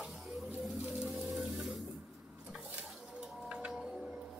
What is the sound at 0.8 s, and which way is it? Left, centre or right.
Music, centre.